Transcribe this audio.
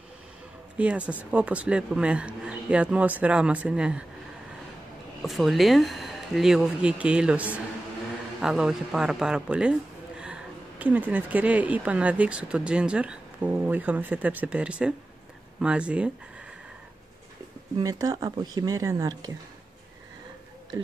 Γεια σας, όπως βλέπουμε η ατμόσφαιρά μας είναι θολή, λίγο βγήκε ήλιος, αλλά όχι πάρα πάρα πολύ. Και με την ευκαιρία είπα να δείξω το ginger που είχαμε φυτέψει πέρυσι μαζί, μετά από χειμέρια νάρκη.